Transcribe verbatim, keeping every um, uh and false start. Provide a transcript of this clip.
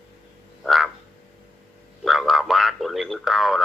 ครับ แล้วก็มาตัวนี้คือเก้า